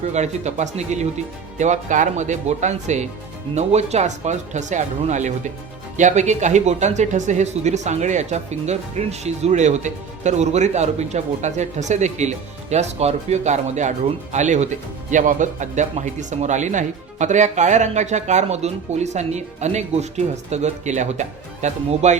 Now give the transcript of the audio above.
गाडीची तपासणी केली होती, तेव्हा कारमध्ये बोटांचे 90च्या आसपास ठसे आढळून आले होते. यापैकी काही बोटांचे ठसे हे सुधीर सांगळे याच्या फिंगरप्रिंटशी जुळले होते, तर उर्वरित आरोपींच्या बोटाचे ठसे देखील या स्कॉर्पिओ कारमध्ये आढळून आले होते. याबाबत अद्याप माहिती समोर आली नाही. मात्र या काळ्या रंगाच्या कारमधून पोलिसांनी अनेक गोष्टी हस्तगत केल्या होत्या. त्यात मोबाईल.